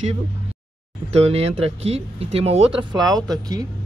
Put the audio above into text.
Então ele entra aqui e tem uma outra flauta aqui.